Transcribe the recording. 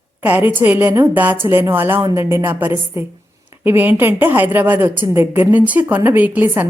Carry చేయలేను, దాచలేను, అలా ఉందండి నా పరిస్థితి. ఇవి ఏంటంటే హైదరాబాద్ వచ్చిన దగ్గర నుంచి కొన్న వీక్లీస్.